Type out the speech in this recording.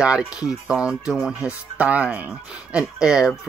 Gotta keep on doing his thing. And every